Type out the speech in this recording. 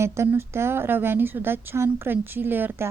तर नुसत्या रव्याने सुद्धा छान क्रंची लेअर तयार.